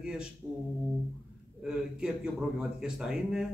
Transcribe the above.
Που και πιο προβληματικές θα είναι.